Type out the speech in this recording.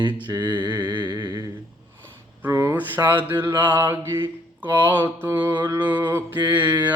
নিচে। প্রসাদ লাগি কত লোকে।